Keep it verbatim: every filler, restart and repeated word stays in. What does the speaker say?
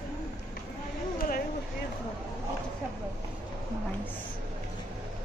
Nice.